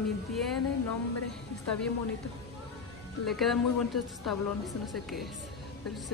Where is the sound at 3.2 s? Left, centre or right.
Centre.